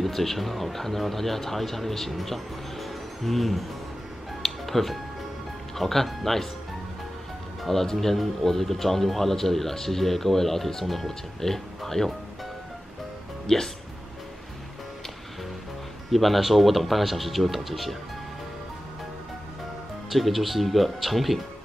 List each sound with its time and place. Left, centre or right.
0.0 s speech: centre
4.4 s music: centre
5.8 s speech: centre
7.6 s speech: centre
13.5 s speech: centre
16.1 s speech: centre
20.1 s speech: centre